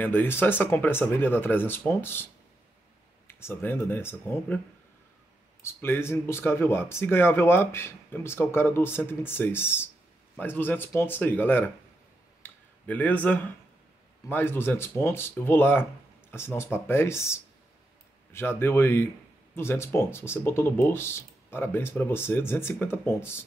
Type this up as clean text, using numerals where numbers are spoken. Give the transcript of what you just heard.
Aí, só essa compra, essa venda ia dar 300 pontos. Essa venda, né? Essa compra. Os players indo buscar VWAP. Se ganhar VWAP, vem buscar o cara do 126. Mais 200 pontos aí, galera. Beleza? Mais 200 pontos. Eu vou lá assinar os papéis. Já deu aí 200 pontos. Você botou no bolso. Parabéns para você. 250 pontos.